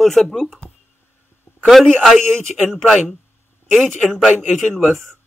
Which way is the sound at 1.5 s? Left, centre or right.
Left.